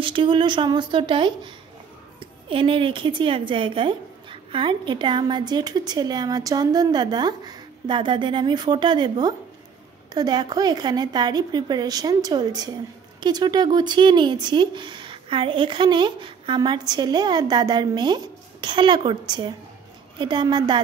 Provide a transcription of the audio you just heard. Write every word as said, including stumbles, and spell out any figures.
মিষ্টিগুলো সমস্তটাই এনে রেখেছি এক জায়গায়। আর এটা আমার জেঠুর ছেলে, আমার চন্দন দাদা, দাদাদের আমি ফোঁটা দেব। তো দেখো এখানে তারই প্রিপারেশন চলছে, কিছুটা গুছিয়ে নিয়েছি। আর এখানে আমার ছেলে আর দাদার মেয়ে খেলা করছে। এটা আমার দাদা।